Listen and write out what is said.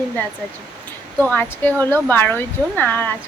আচার্য। তো আজকে হলো 12ই জুন আর আজকে।